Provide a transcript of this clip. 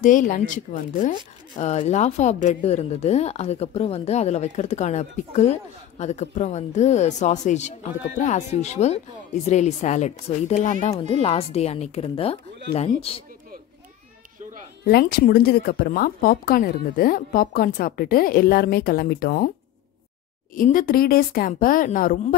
டே லஞ்சுக்கு வந்து லாஃபா ப்ரெட்டு இருந்தது. அதுக்கப்புறம் வந்து அதில் வைக்கிறதுக்கான பிக்கிள், அதுக்கப்புறம் வந்து சாசேஜ், அதுக்கப்புறம் as usual Israeli salad. So இதெல்லாம் தான் வந்து லாஸ்ட் டே அன்னைக்கு இருந்த லஞ்ச். லஞ்ச் முடிஞ்சதுக்கப்புறமா பாப்கார்ன் இருந்தது. பாப்கார்ன் சாப்பிட்டுட்டு எல்லாருமே கிளம்பிட்டோம். இந்த 3 டேஸ் கேம்பை நான் ரொம்ப